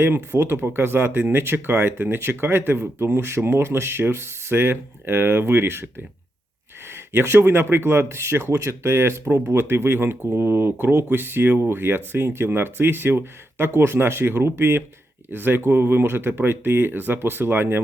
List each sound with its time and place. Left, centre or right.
0.0 s speech: right